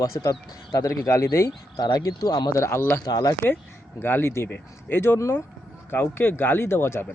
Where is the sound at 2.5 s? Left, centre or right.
Left.